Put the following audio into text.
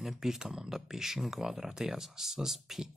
1,5-in kvadratı yazasınız pi.